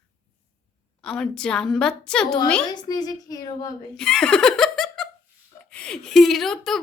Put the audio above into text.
আমার জান বাচ্চা তুমি। অলওয়েজ নিজেকে হিরো ভাবে। হিরো তো।